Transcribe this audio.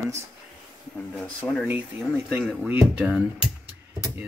And so underneath, the only thing that we've done